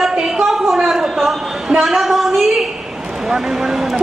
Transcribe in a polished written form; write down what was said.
Take off होणार होतं. नानाभाऊनी.